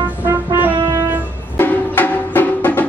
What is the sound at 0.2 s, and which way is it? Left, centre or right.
Music, right.